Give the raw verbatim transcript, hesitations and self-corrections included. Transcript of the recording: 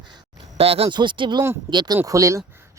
তা এখন সুইচ টিপলুম, গেটখান খুলিল।